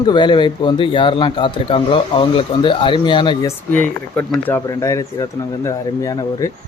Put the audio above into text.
வேலைவாய்ப்பு வந்து யாரெல்லாம் காத்திருக்காங்களோ அவங்களுக்கு வந்து அருமையான SBI recruitment job 2024 வந்து அருமையான ஒரு